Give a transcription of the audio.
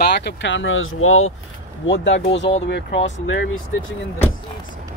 Backup camera as well. Wood that goes all the way across. Laramie stitching in the seats.